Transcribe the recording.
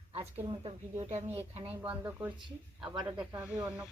আজকের মতো ভিডিওটা আমি এখানেই বন্ধ করছি। আবারও দেখা হবে অন্য।